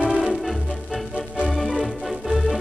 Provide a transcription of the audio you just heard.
(no speech)